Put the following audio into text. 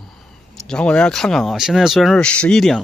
然后给大家看看啊，现在虽然是11点。